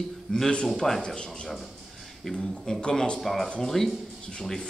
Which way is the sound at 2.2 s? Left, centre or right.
Centre.